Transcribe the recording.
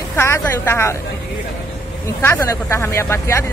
Em casa, eu tava em casa, né, que eu tava meio abaqueada.